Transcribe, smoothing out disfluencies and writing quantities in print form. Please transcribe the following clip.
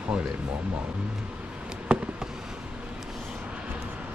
開嚟望一望。